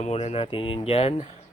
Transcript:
Muna natin yun dyan.